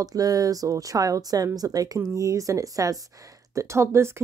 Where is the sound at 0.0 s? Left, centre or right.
Right.